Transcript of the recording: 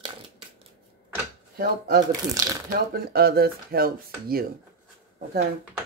Help other people. Helping others helps you. Okay?